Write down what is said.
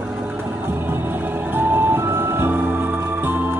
(no speech)